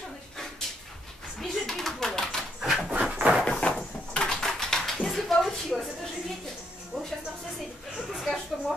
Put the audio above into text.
Бежит, бежит, Вова. Если получилось, это же ветер. Он сейчас нам соседи придут и скажут, что мы.